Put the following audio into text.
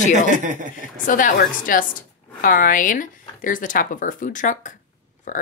Shield. So that works just fine. There's the top of our food truck for our